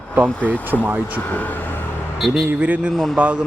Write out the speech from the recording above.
മൊത്തം തേച്ചു മായ്ച്ചു പോകും. ഇനി ഇവരിൽ നിന്നുണ്ടാകുന്ന.